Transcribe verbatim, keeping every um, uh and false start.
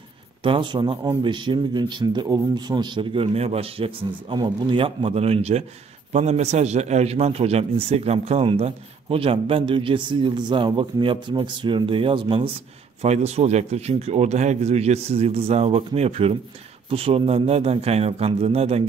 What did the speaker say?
Daha sonra on beş yirmi gün içinde olumlu sonuçları görmeye başlayacaksınız. Ama bunu yapmadan önce bana mesajla Ercüment Hocam Instagram kanalından hocam ben de ücretsiz yıldızname bakımı yaptırmak istiyorum diye yazmanız faydası olacaktır. Çünkü orada herkese ücretsiz yıldızname bakımı yapıyorum. Bu sorunlar nereden kaynaklandığı, nereden